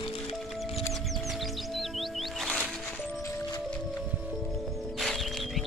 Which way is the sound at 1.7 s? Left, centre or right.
Centre.